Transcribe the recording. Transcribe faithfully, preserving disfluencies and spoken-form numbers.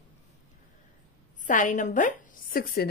Saree number six.